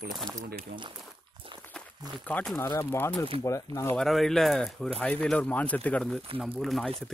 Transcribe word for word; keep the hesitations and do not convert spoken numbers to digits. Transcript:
சென்று கொண்டிருக்கிறோம். இந்த காட்டில் நிறையா மான் இருக்கும் போல். நாங்கள் வர வழியில் ஒரு ஹைவேல ஒரு மான் செத்து கிடந்து, நம்ம ஊரில் நாய் செத்து.